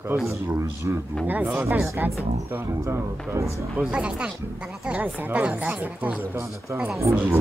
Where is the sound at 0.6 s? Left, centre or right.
Right.